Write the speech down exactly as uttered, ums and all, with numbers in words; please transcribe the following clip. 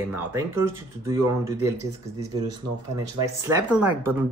Out. I encourage you to do your own due diligence because this video is no financial advice. Slap the like button.